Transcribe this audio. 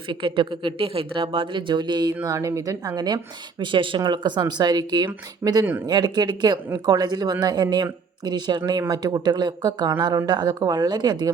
സർട്ടിഫിക്കറ്റൊക്കെ കിട്ടി ഹൈദരാബാദിൽ ജോലി ചെയ്യുന്നതാണ് മിഥുൻ. അങ്ങനെ വിശേഷങ്ങളൊക്കെ സംസാരിക്കുകയും മിഥുൻ ഇടയ്ക്കിടയ്ക്ക് കോളേജിൽ വന്ന് എന്നെയും ഗിരീഷേട്ടനെയും മറ്റു കുട്ടികളെയൊക്കെ കാണാറുണ്ട്. അതൊക്കെ വളരെയധികം.